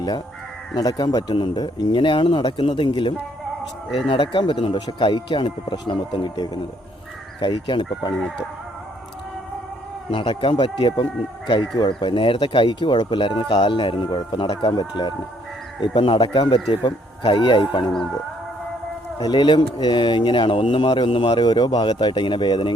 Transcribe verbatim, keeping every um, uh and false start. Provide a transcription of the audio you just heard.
നടക്കാൻ പറ്റുന്നുണ്ട്. ഇങ്ങനെയാണ് നടക്കുന്നതെങ്കിലും ഏഹ്, നടക്കാൻ പറ്റുന്നുണ്ട്. പക്ഷെ കൈക്കാണ് ഇപ്പോൾ പ്രശ്നം മൊത്തം കിട്ടിയേക്കുന്നത്. കൈക്കാണ് ഇപ്പോൾ പണി മൊത്തം. നടക്കാൻ പറ്റിയപ്പം കൈക്ക് കുഴപ്പമായി. നേരത്തെ കൈക്ക് കുഴപ്പമില്ലായിരുന്നു, കാലിനായിരുന്നു കുഴപ്പം, നടക്കാൻ പറ്റില്ലായിരുന്നു. ഇപ്പം നടക്കാൻ പറ്റിയപ്പം കൈയായി പണി മുമ്പ്. അല്ലെങ്കിലും ഇങ്ങനെയാണ്, ഒന്ന് മാറി ഒന്ന് മാറി ഓരോ ഭാഗത്തായിട്ട് ഇങ്ങനെ വേദനയും.